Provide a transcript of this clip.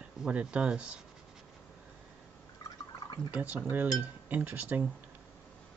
what it does. You get some really interesting.